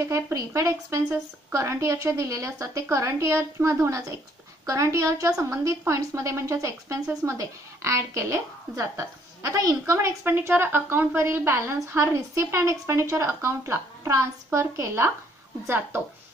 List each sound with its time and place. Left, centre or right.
0.1 s a woman's voice: right
9.9 s a woman's voice: right